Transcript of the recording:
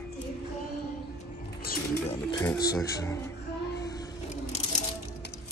So we got in the pant section.